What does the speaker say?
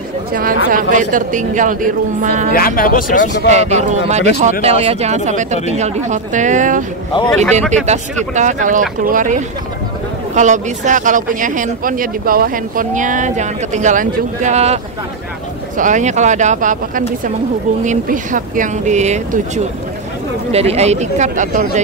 Jangan sampai tertinggal di rumah. Di rumah, di hotel ya, jangan sampai tertinggal di hotel. Identitas kita kalau keluar ya. Kalau bisa, kalau punya handphone ya dibawa handphonenya, jangan ketinggalan juga. Soalnya kalau ada apa-apa kan bisa menghubungin pihak yang dituju dari ID card atau dari.